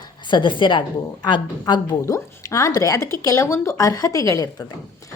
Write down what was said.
ಸದಸ್ಯರಾಗ್ಬೋದು. ಆದರೆ ಅದಕ್ಕೆ ಕೆಲವೊಂದು ಅರ್ಹತೆಗಳಿರ್ತದೆ.